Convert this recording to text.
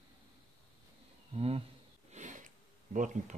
Błotnik.